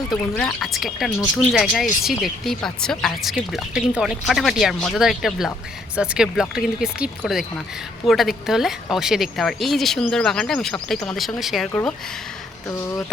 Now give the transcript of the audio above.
তো বন্ধুরা, আজকে একটা নতুন জায়গায় এসেছি, দেখতেই পাচ্ছ। আর আজকের ব্লগটা কিন্তু অনেক ফাটাফাটি আর মজাদার একটা ব্লগ। সো আজকের ব্লগটা কিন্তু স্কিপ করে দেখো না, পুরোটা দেখতে হলে অবশ্যই দেখতে হবে। এই যে সুন্দর বাগানটা, আমি সবটাই তোমাদের সঙ্গে শেয়ার করব। তো।